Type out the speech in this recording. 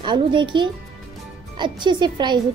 आलू देखिए अच्छे से फ्राई हो।